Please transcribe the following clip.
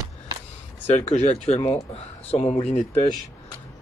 Celle que j'ai actuellement sur mon moulinet de pêche.